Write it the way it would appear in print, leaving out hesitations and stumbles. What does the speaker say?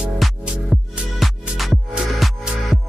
(no speech)